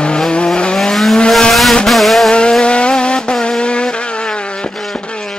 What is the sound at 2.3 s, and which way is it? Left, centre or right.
Vehicle, left.